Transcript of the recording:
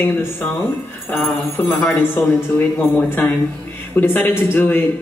Sing the song, put my heart and soul into it one more time. We decided to do it.